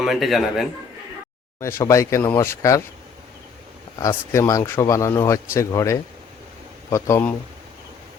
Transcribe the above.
কমেন্টে জানাবেন। সবাইকে নমস্কার। আজকে মাংস বানানো হচ্ছে ঘরে। প্রথম।